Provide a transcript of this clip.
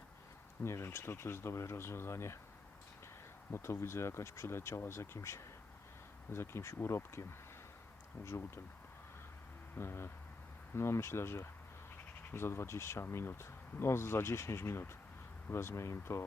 Nie wiem, czy to jest dobre rozwiązanie, bo to widzę, jakaś przyleciała z jakimś urobkiem żółtym. No myślę, że za 20 minut, no za 10 minut wezmę im to.